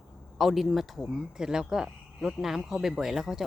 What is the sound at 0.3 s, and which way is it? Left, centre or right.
Speech, centre.